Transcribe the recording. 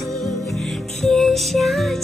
天下。